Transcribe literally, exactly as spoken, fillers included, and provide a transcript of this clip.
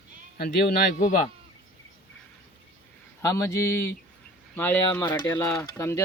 आणि देव नायकोबा हा म्हणजे माळ्या मराठ्याला समध्या.